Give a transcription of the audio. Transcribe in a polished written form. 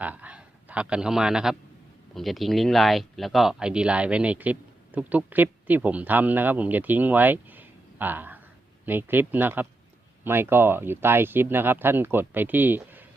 ทักกันเข้ามานะครับ ผมจะทิ้งลิงก์ไลน์แล้วก็ ID ไลน์ไว้ในคลิปทุกๆ คลิปที่ผมทำนะครับ ผมจะทิ้งไว้ ในคลิปนะครับ ไม่ก็อยู่ใต้คลิปนะครับ ท่านกดไปที่